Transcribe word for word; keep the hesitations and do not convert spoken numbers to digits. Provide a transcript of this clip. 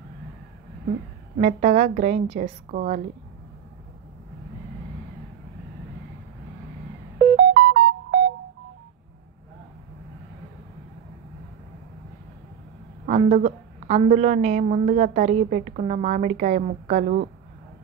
మెత్తగా గ్రైండ్ చేసుకోవాలి. అందు అందులోనే ముందుగా తరిగి పెట్టుకున్న మామిడికాయ ముక్కలు.